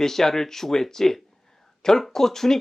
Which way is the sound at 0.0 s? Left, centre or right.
Centre.